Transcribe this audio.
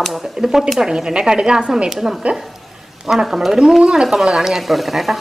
മുളക് ഇത് പൊട്ടി തുടങ്ങിയിട്ടുണ്ട് കടുക്. ആ സമയത്ത് നമുക്ക് ഉണക്കമുളക് ഒരു 3 ഉണക്കമുളകാണ് ഞാൻ ഇട്ട് കൊടുക്കുന്നത് കേട്ടോ.